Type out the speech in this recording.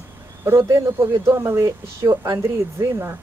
Родину повідомили, що Андрій Дзина.